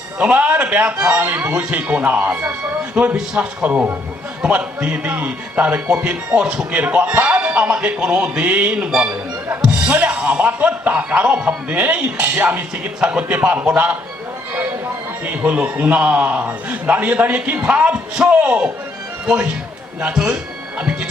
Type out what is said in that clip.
তোমার ব্যথা আমি বুঝি কোনাল, তুমি বিশ্বাস করো, তোমার দিদি তার কঠিন অসুখের কথা আমাকে কোনো দিন বলেনি। নইলে আমার তো টাকার অভাব নেই যে আমি চিকিৎসা করতে পারবো না। কি হলো কুনাল, দাঁড়িয়ে দাঁড়িয়ে কি ভাবছো? কই না তো, আমি কিছু।